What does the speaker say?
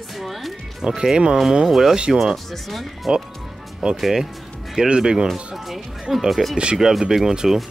This one. Okay, mama. What else you want? This one. Oh, okay. Get her the big ones. Okay. Okay, she grabbed the big one too.